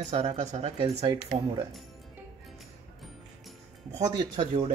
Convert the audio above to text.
सारा का सारा कैल्साइट फॉर्म हो रहा है। बहुत ही अच्छा जियोडक।